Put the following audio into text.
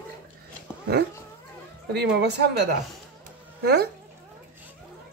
Hm? Rima, was haben wir da? Hm?